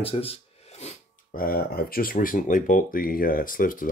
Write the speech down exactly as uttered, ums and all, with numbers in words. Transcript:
Uh, I've just recently bought the uh, Slaves to